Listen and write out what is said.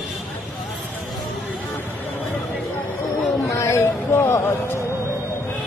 Oh my God.